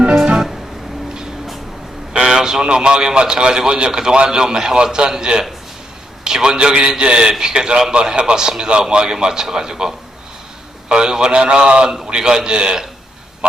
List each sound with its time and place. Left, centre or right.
2.1 s a man's voice: right